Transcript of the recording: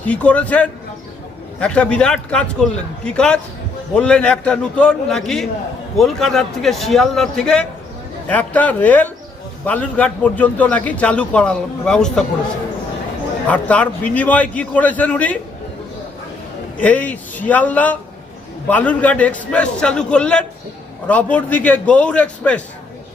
কি করেছেন? একটা বিরাট কাজ করলেন। কি কাজ বললেন? একটা নূতন নাকি কলকাতার থেকে শিয়ালদার থেকে একটা রেল বালুরঘাট পর্যন্ত নাকি চালু করার ব্যবস্থা করেছে। আর তার বিনিময় কি করেছেন উনি? এই শিয়ালদা বালুরঘাট এক্সপ্রেস চালু করলেন, আর অপরদিকে গৌড় এক্সপ্রেস।